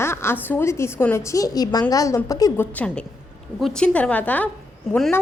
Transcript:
ఆ సూది తీసుకొని వచ్చి ఈ బంగాళదుంపకి గుచ్చండి. గుచ్చిన తర్వాత ఉన్న